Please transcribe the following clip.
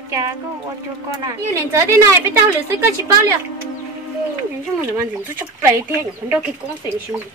Cas koj ua cuag koj na? Yog niam ntxawm tej no peb tau lwm xwb koj tsis paub li os. Ntsej muag ntawd mas ntxim ntxub tshaj plaws tiag, nyuam qhuav nrauj kiag koob xwb.